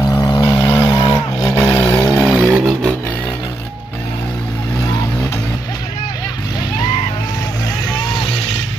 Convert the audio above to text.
(no speech)